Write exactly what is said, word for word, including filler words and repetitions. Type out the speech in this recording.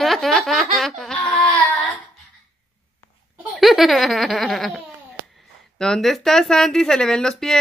¿Dónde está Sandy? Se le ven los pies.